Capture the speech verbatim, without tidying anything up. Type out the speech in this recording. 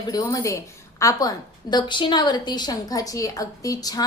व्हिडिओमध्ये आपण दक्षिणावर्ती शंखाची अगदी छान.